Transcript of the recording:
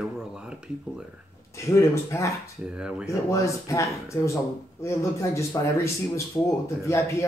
There were a lot of people there. Dude, it was packed. Yeah, we had It was packed. It looked like just about every seat was full. The VIP